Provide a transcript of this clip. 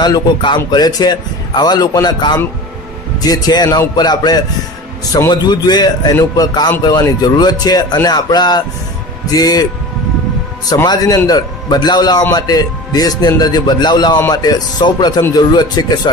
લોકો કામ કરે છે. આવા લોકોના કામ જે છે એના ઉપર આપણે સમજવું જોઈએ, એના ઉપર કામ કરવાની જરૂરત છે. અને આપણા જે સમાજની અંદર બદલાવ લાવવા માટે, દેશની અંદર જે બદલાવ લાવવા માટે સૌ પ્રથમ જરૂરત છે કે.